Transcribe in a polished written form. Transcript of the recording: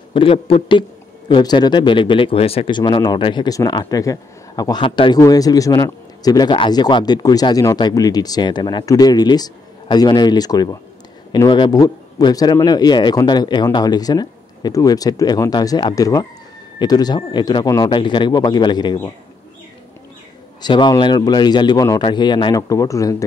গতিকে প্ৰত্যেক ৱেবছাইটতে বেলেগ বেলেগ হৈ আছে। কিছুমানৰ 9 তাৰিখে, কিছুমানৰ 8 তাৰিখে, আকৌ 7 তাৰিখো হৈ আছিল কিছুমানৰ, যিবিলাকে আজি আকৌ আপডেট কৰিছে, আজি 9 তাৰিখ বুলি দি দিছে সিহঁতে, মানে টুডে ৰিলিজ, আজি মানে ৰিলিজ কৰিব। এনেকুৱাকৈ বহুত ৱেবছাইটত মানে এই এঘণ্টা এঘণ্টা হ'ল, দেখিছেনে? এইটো ৱেবছাইটটো এঘণ্টা হৈছে আপডেট হোৱা। এইটোতো চাওক, এইটোত আকৌ 9 তাৰিখ লিখা থাকিব বা কিবা লিখি থাকিব। ছেবা অনলাইনত বোলে ৰিজাল্ট দিব 9 তাৰিখে, ইয়াত 9 অক্টোবৰ 2000।